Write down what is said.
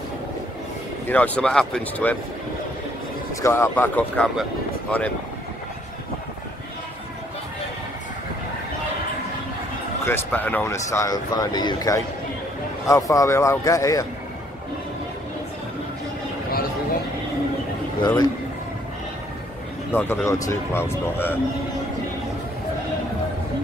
You know, if something happens to him, he's got that backup camera on him. Chris, better known as Silent Finder UK. How far will I get here? As far as we want. Really? Not going to go too close, but.